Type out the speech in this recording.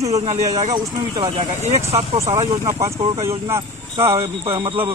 जो योजना लिया जाएगा उसमें भी चला जाएगा। एक साथ तो सारा योजना 5 करोड़ का योजना का मतलब।